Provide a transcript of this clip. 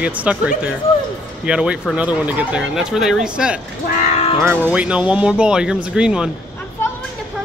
Get stuck right there. You gotta wait for another one to get there, and that's where they reset. Wow. All right, we're waiting on one more ball. Here comes the green one. I'm following the